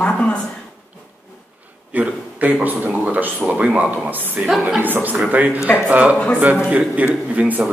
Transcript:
Matomas. Ir taip, aš sutinku, kad aš esu labai matomas Seimo narys apskritai, bet ir Vince.